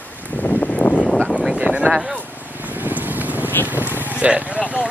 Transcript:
Tak ning kene nah. Sik.